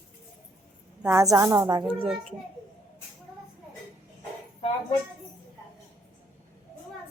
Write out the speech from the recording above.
आज आणावं लागेल जर्किन. हा, बोल.